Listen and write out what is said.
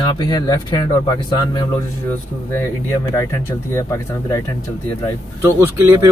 यहाँ पे है लेफ्ट हैंड और पाकिस्तान में हम लोग जो यूज़ करते हैं, इंडिया में राइट हैंड चलती है, पाकिस्तान में राइट हैंड चलती है ड्राइव। तो उसके लिए फिर।